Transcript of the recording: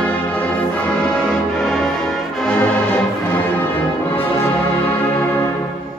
(no speech)